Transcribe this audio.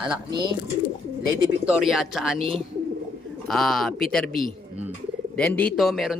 Anak ni Lady Victoria at saka ni Peter B. Then dito meron